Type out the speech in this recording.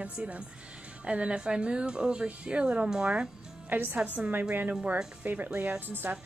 See them. And then if I move over here a little more, I just have some of my random work, favorite layouts and stuff.